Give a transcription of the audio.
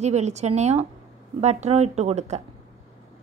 വെളിച്ചെണ്ണയോ ബട്ടറോ ഇട്ട് കൊടുക്കാം.